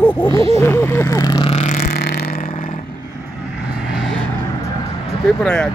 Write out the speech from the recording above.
Estoy por allá.